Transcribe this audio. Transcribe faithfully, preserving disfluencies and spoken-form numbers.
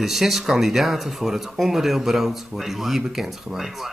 De zes kandidaten voor het onderdeel brood worden hier bekendgemaakt.